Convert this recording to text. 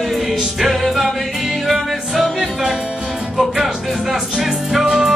I śpiewamy i gramy sobie tak, bo każdy z nas wszystko.